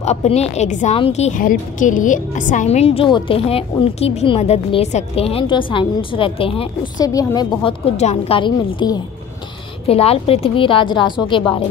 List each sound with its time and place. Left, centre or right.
0.0 s a woman's voice: left